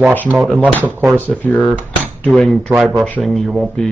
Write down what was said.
Wash them out, unless of course if you're doing dry brushing, you won't be